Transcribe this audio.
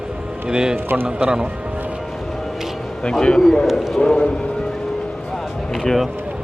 இது கொண்டு தரணும். Thank you, thank you.